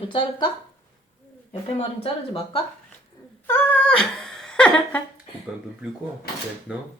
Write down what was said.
또 자를까? 옆에 머리는 자르지 말까? Coupe un peu plus court, peut-être, non?